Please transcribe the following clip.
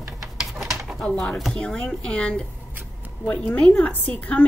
A lot of healing. And what you may not see coming.